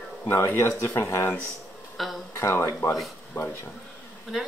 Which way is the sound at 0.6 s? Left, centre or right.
Left.